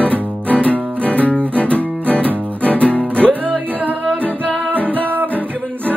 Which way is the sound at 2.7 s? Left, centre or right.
Left.